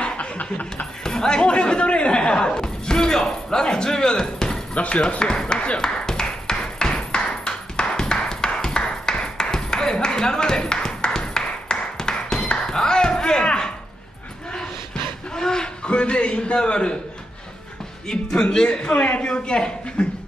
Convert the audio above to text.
はい、暴力トレーナーや。 10秒、ラスト10秒です。ラッシュラッシュラッシュ。はいはい、なるまで。はい、オッケー。これでインターバル1分で。 1分や休憩。